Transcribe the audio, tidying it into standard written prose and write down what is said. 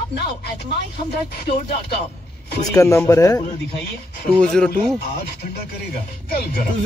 Now at myhamdardstore.com. इसका number है 202। आज ठंडा करेगा, कल गर्म।